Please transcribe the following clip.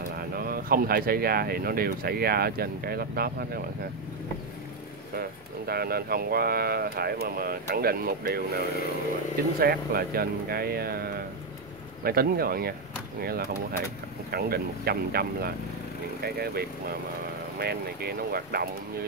nó không thể xảy ra thì nó đều xảy ra ở trên cái laptop hết các bạn ha. Chúng ta nên không có thể mà khẳng định một điều nào chính xác là trên cái máy tính các bạn nha, nghĩa là không có thể khẳng định 100% là những cái việc mà men này kia nó hoạt động như.